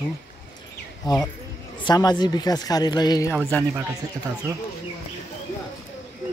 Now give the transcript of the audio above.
सामाजिक विकास कार्यालय अब जाने बाटो चाहिँ यता छ।